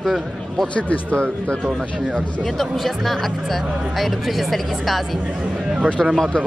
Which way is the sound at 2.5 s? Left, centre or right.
Centre.